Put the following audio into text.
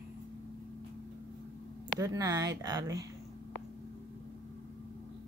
Good night, Ali.